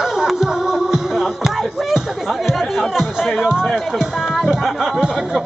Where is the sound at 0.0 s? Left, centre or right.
Centre.